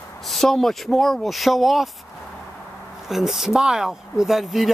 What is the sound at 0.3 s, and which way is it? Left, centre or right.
Speech, centre.